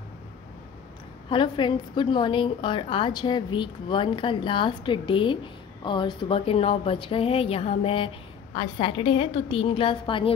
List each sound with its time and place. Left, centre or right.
1.3 s a woman's voice: centre